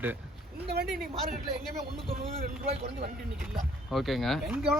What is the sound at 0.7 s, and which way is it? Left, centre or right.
Speech, right.